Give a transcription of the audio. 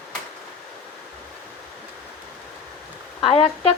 আর একটা।